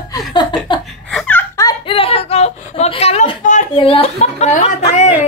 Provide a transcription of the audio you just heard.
Hindi na ko makalupon. Yala. Wala tayo.